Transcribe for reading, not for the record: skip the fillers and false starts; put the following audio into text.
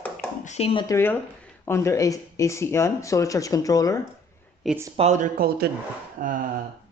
Same material on the ACN solar charge controller. It's powder coated.